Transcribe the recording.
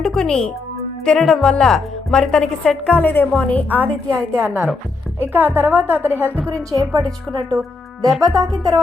వండుకుని తినడం వల్ల మరి తనకి సెట్ కాలేదేమో అని ఆదిత్య అయితే అన్నారు. ఇక ఆ తర్వాత అతని హెల్త్ గురించి ఏం పట్టించుకున్నట్టు, దెబ్బ తాకిన తర్వాత.